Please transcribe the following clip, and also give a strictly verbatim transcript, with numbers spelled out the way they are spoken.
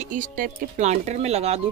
इस टाइप के प्लांटर में लगा दूँ।